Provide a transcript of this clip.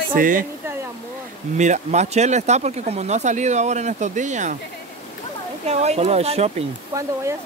Sí. De amor. Mira, más chela está porque como no ha salido ahora en estos días. Es que hoy solo de shopping. Cuando voy a